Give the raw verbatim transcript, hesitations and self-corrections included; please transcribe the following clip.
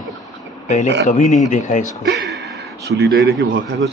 पहले कभी नहीं देखा इसको। চুলি দাড়ি দেখি ভয় খাই গৈছে।